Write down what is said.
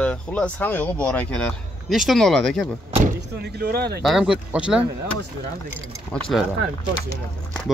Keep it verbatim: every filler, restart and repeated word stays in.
Xullas, hamma yo'g'i bor akalar. Nechta tonna oladi aka bu? Ikki tonna kiloveradi aka. Bag'am ochiladimi? Ha, ochib beramiz aka. Ochiladi. Qani bitta ochib.